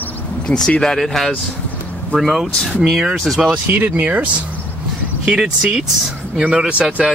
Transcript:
You can see that it has remote mirrors as well as heated mirrors, heated seats. You'll notice that